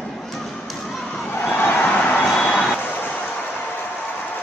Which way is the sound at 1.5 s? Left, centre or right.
Left.